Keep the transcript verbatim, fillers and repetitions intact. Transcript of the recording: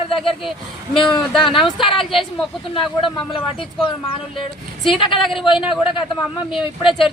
దగ్గరికి మేము దా- నమస్కారాలు చేసి మొక్కుతున్నా కూడా మమ్మల్ని పట్టించుకోని మానవులు లేడు. సీతక్క దగ్గరికి పోయినా కూడా గత అమ్మ మేము ఇప్పుడే చర్చ.